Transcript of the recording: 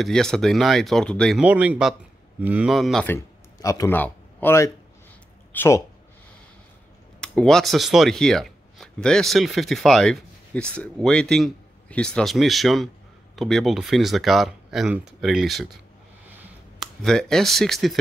Yesterday night or today morning, but no, nothing up to now. All right, so what's the story here? The SL55 is waiting his transmission to be able to finish the car and release it. The S63